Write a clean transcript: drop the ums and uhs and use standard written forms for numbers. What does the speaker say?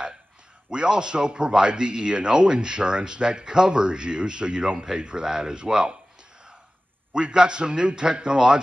We also provide the E&O insurance that covers you, so you don't pay for that as well. We've got some new technological